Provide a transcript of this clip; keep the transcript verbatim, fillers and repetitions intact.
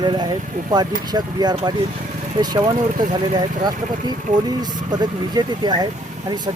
आहेत. उपाधीक्षक बी आर पाटील हे सेवानिवृत्त झालेले आहेत. राष्ट्रपती पोलीस पदक विजेते ते आहेत आणि सध्या.